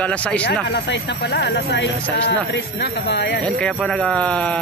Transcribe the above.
Alas 6 na. Alas 6 na pala, alas 6 Alas 6 na. 3 na, kabayan. Ayan, kaya pa nag